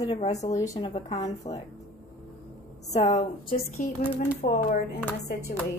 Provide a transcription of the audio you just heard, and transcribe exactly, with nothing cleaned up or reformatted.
Resolution of a conflict. So just keep moving forward in the situation.